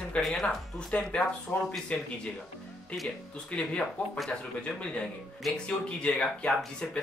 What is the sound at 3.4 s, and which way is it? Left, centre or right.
Speech, centre.